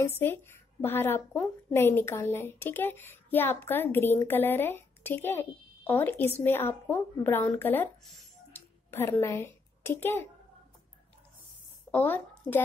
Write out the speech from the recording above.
से बाहर आपको नहीं निकालना है, ठीक है। ये आपका ग्रीन कलर है, ठीक है, और इसमें आपको ब्राउन कलर भरना है, ठीक है। और।